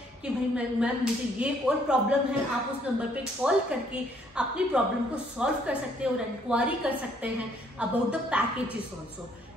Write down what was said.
कि भाई मैम मुझे ये और प्रॉब्लम है, आप उस नंबर पे कॉल करके अपनी प्रॉब्लम को सॉल्व कर सकते हैं और इंक्वायरी कर सकते हैं about the packages also.